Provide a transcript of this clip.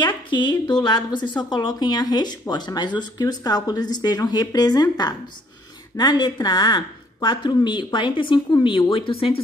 E aqui do lado vocês só coloquem a resposta, mas que os cálculos estejam representados. Na letra A, 45.800.